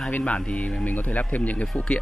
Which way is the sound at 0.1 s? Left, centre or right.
Left.